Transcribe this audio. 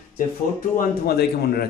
যে 4 2 1 তোমাদেরকে মনে রাখতে।